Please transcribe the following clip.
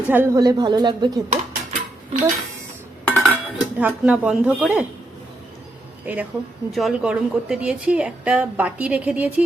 ঝাল হলে ভালো লাগবে খেতে। বাস ঢাকনা বন্ধ করে এই দেখো জল গরম করতে দিয়েছি, একটা বাটি রেখে দিয়েছি।